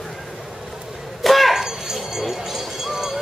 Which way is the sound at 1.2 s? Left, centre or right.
Centre.